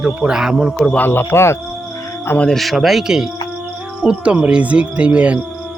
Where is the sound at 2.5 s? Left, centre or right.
Centre.